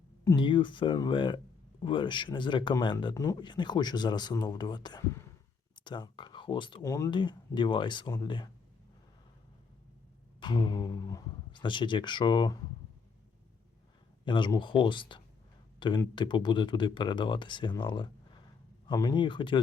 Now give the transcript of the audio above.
New firmware version is recommended. Ну, я не хочу зараз оновлювати. Так, host only, device only. Пу. Значить, якщо я нажму host, то він, типу, буде туди передавати сигнали. А мені хотілося.